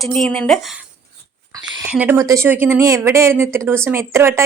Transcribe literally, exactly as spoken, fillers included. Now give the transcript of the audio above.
ചെയ്യുന്നുണ്ട്. എന്നിട്ട് മുത്തശ്ശി ചോദിക്കുന്നുണ്ട്, നീ എവിടെയായിരുന്നു ഇത്ര ദിവസം, എത്ര വട്ടം?